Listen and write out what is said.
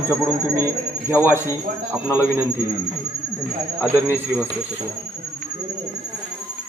आमच्याकडून तुम्ही घ्यावं अशी आपणाला विनंती आहे. आदरणीय श्रीवास्तव सर.